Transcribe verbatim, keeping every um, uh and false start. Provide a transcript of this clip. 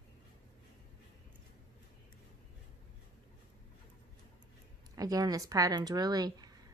Again, this pattern's really